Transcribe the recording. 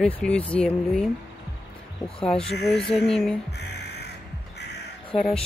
Рыхлю землю им, ухаживаю за ними. Хорошо.